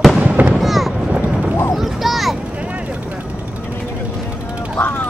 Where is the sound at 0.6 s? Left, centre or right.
Centre.